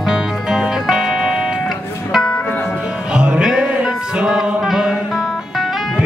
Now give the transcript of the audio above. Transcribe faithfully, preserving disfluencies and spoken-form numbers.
हरेक समय।